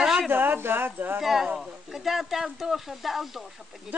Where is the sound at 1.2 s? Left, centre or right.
Centre.